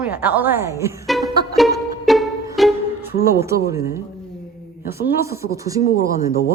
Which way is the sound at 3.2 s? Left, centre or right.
Centre.